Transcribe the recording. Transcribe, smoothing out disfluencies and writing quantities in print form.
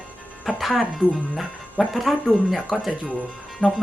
พระธาตุดุมนะวัดพระธาตุดุมเนี่ยก็จะอยู่น